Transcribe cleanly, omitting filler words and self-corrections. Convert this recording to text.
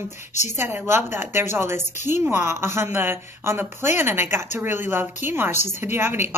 She said, I love that there's all this quinoa on the plan, and I got to really love quinoa. She said, do you have any